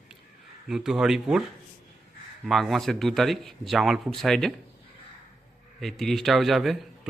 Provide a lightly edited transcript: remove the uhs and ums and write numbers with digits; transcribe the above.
নতুহরিপুর মাঘ মাসের 2 তারিখ জামালপুর সাইডে। এই 30টাও যাবে।